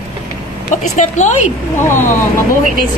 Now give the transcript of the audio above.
What is that, Lloyd? Oh, mabuhi din.